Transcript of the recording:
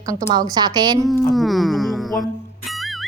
Kang tumawag sa akin. Ako yung kwan.